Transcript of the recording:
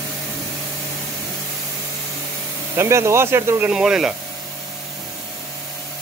தம்பி அந்த ஓசை எடுத்து விடுக்கணும் மூலையில்.